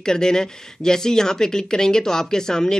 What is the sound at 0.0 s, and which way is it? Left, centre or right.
Speech, left.